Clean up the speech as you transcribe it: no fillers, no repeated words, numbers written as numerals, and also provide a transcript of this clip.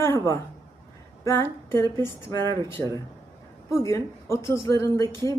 Merhaba, ben terapist Meral Uçarı. Bugün 30'larındaki